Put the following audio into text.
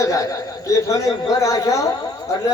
જાય. સ્ટેશને ઉપર આશા એટલે.